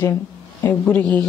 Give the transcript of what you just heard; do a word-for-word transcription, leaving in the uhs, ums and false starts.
Ee gurigeyga.